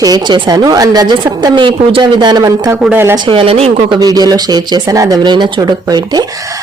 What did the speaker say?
Share చేశాను. And Rathasaptami పూజా విధానం అంతా కూడా ఎలా చేయాలని ఇంకొక వీడియోలో షేర్ చేశాను. అది ఎవరైనా చూడకపోయింటే.